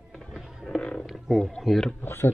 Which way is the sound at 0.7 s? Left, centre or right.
Centre.